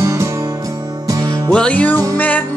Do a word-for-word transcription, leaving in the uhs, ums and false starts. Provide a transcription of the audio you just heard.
Well, you met